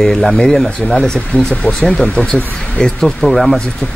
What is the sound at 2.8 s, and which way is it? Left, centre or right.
Speech, centre.